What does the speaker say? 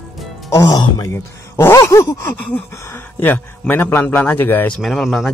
Oh my god. Oh. Ya, mainnya pelan-pelan aja guys. Mainnya pelan-pelan aja.